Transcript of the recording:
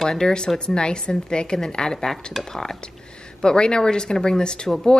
Blender so it's nice and thick, and then add it back to the pot. But right now we're just gonna bring this to a boil.